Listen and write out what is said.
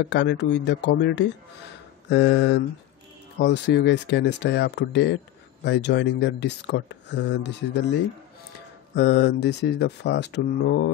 Connect with the community, and also you guys can stay up to date by joining the Discord. And this is the link, and this is the first to know.